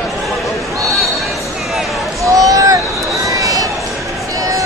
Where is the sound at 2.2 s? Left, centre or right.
Right.